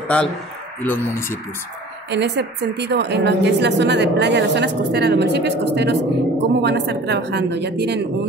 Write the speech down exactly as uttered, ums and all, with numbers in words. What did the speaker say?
Y los municipios. En ese sentido, en lo que es la zona de playa, las zonas costeras, los municipios costeros, ¿cómo van a estar trabajando? ¿Ya tienen un